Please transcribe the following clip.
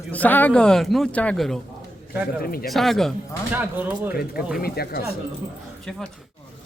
Sagar, nu Ceagăro. Sagar. Cred că trimite acasă. Ce face?